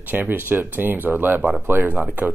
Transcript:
Championship teams are led by the players, not the coaches.